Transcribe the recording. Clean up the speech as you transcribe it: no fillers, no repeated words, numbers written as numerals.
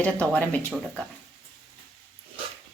തോരൻ വെച്ച് കൊടുക്കാം.